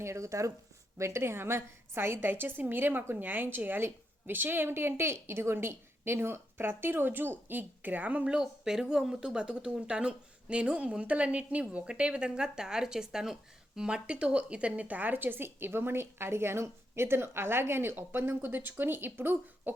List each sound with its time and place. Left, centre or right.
0.0 s a woman's voice: right